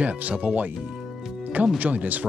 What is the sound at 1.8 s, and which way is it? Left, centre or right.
Speech, right.